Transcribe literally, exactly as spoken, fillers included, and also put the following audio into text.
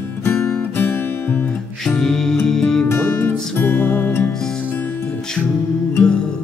She once was a true love.